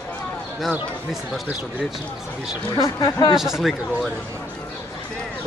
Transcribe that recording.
Ja nisam baš nešto od riječi, više slika govorim.